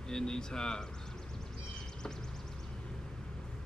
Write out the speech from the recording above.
In these hives.